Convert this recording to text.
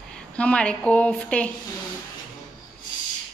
हमारे कोफ्ते।